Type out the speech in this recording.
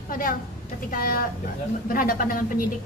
Fadel, ketika berhadapan dengan penyidik.